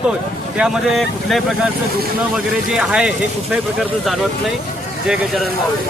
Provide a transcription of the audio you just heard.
त्यामध्ये कुठल्याही प्रकारचं दुखणं वगैरे जे आहे हे कुठल्याही प्रकारचं जाणवत नाही. जय गजानन माऊली.